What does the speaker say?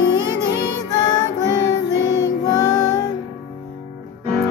Beneath the cleansing flood.